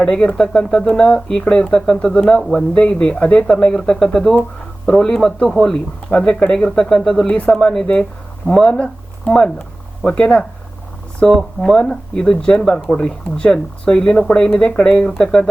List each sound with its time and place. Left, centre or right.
0.0 s speech: centre
2.7 s speech: centre